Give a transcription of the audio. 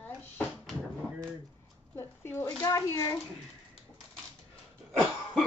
Let's see what we got here.